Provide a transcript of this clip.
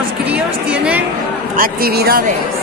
Los críos tienen actividades.